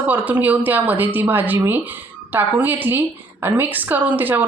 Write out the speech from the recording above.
परतून घेऊन त्यामध्ये ती भाजी मी टाकून घेतली आणि मिक्स करून त्याच्यावर.